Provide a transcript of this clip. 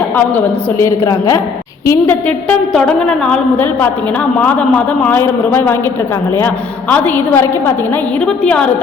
அவங்க வந்து சொல்லியிருக்கிறாங்க. இந்த திட்டம் தொடங்கின நாள் முதல் பார்த்தீங்கன்னா மாதம் மாதம் 1000 ரூபாய் வாங்கிட்டு இருக்காங்க இல்லையா, அது இது வரைக்கும் பார்த்தீங்கன்னா 26.